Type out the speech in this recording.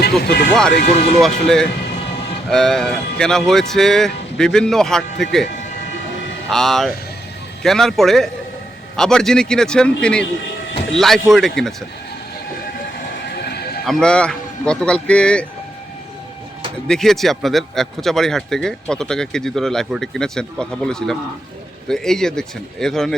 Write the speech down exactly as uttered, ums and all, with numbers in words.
তথ্য দেবো। আর এই গরুগুলো আসলে আহ, কেনা হয়েছে বিভিন্ন হাট থেকে, আর কেনার পরে আবার যিনি কিনেছেন তিনি লাইফ ওয়েটে কিনেছেন। আমরা গতকালকে দেখিয়েছি আপনাদের আহ, খোঁচাবাড়ি হাট থেকে কত টাকা কেজি দরে লাইফ ওয়েটে কিনেছেন, কথা বলেছিলাম। তো এই যে দেখছেন, এ ধরনের।